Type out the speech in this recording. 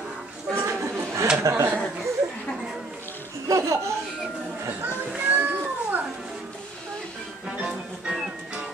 Oh no!